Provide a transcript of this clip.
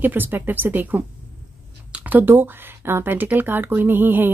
के पर्सपेक्टिव से देखूं तो दो पेंटिकल कार्ड कोई नहीं है।